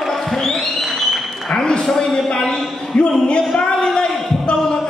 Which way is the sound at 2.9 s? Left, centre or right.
Left.